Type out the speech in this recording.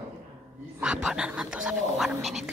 Mahaba na naman to. Sabi ko, 1 minute.